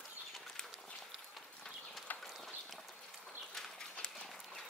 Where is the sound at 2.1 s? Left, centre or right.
Left.